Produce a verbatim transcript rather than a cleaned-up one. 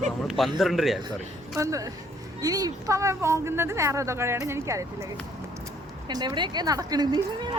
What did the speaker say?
നമ്മൾ പന്ത്രണ്ടരയായി, സോറി. ഒന്ന് ഇനി ഇപ്പം അവൻ പോകുന്നത് വേറെ ഏതോ കടയാണ്, എനിക്കറിയത്തില്ല guys. എന്താ എവിടെയൊക്കെ നടക്കണത്? ദൈവമേ.